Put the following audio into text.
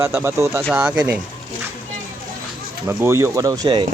Bata-batuta sa akin eh. Maguyo ko daw siya eh.